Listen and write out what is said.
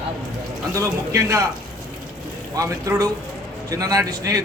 అందులో ముఖ్యంగా మా మిత్రుడు, చిన్ననాటి స్నేహితుడు.